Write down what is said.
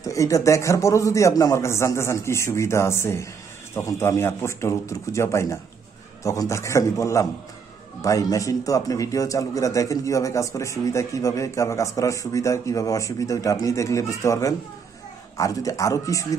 তো এইটা দেখার পরও যদি আপনি আমার কাছে জানতে চান কি সুবিধা আছে, তখন তো আমি আর প্রশ্নের উত্তর খুঁজে পাই না। তখন তাকে আমি বললাম, ভাই মেশিন তো আপনি ভিডিও চালু করে দেখেন কিভাবে কাজ করে, সুবিধা কিভাবে, কিভাবে কাজ করার সুবিধা, কিভাবে অসুবিধা, ওইটা আপনি দেখলে বুঝতে পারবেন। আর যদি আরও কি সুবিধা